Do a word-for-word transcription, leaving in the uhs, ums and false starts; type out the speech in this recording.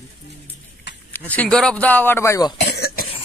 Singer of the award ପାଇବ।